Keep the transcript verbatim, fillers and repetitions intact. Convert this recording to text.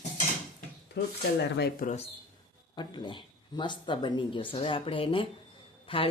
Fruit colour વાપરો એટલે મસ્ત બની ગયો છે. હવે આપણે એને થાળી.